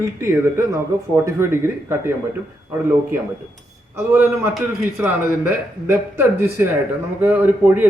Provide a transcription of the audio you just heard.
Tilt ചെയ്തിട്ട് നമുക്ക് 45 degree cut ചെയ്യാൻ പറ്റും, അവിടെ ലോക്ക് ചെയ്യാൻ പറ്റും. അതുപോലെ തന്നെ മറ്റൊരു ഫീച്ചറാണ് ഇതിന്റെ ഡെപ്ത് അഡ്ജസ്റ്റിനായിട്ട് നമുക്ക് ഒരു പൊഴി.